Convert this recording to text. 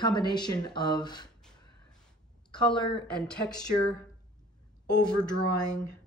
Combination of color and texture, overdrawing.